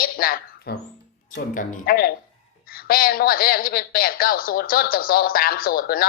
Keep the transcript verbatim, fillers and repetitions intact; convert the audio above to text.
ดนะ ครับส่วนกันนี่ เออแม่นเพราะว่าที่แรกมันจะเป็นแปดเก้าศูนย์ชนสองสองสามศูนย์เนาะ